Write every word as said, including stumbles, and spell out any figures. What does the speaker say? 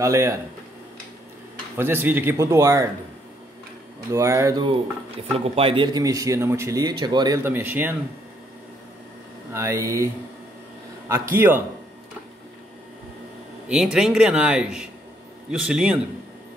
Galera, vou fazer esse vídeo aqui pro Eduardo. O Eduardo, ele falou que o pai dele que mexia na Motolite, agora ele tá mexendo. Aí, aqui ó, entre a engrenagem e o cilindro,